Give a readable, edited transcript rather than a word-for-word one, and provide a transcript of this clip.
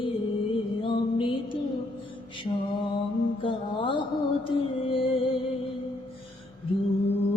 অমৃত শঙ্কা হতে।